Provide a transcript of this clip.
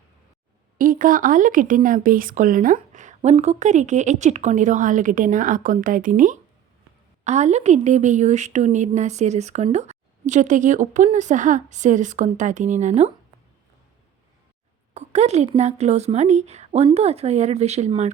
ಈಗ ಆಲೂಗೆಡ್ಡೆನ ಬೇಯಿಸ್ಕೊಳ್ಳೋಣ. ಒಂದು ಕುಕ್ಕರಿಗೆ ಹೆಚ್ಚಿಟ್ಕೊಂಡಿರೋ ಆಲೂಗೆಡ್ಡೆನ ಹಾಕ್ಕೊತಾ ಇದ್ದೀನಿ. ಆಲೂಗೆಡ್ಡೆ ಬೇಯುವಷ್ಟು ನೀರನ್ನ ಸೇರಿಸ್ಕೊಂಡು ಜೊತೆಗೆ ಉಪ್ಪನ್ನು ಸಹ ಸೇರಿಸ್ಕೊತಾ ಇದ್ದೀನಿ ನಾನು. ಕುಕ್ಕರ್ ಲಿಡ್ನ ಕ್ಲೋಸ್ ಮಾಡಿ 1 ಅಥವಾ 2 ವಿಷಿಲ್.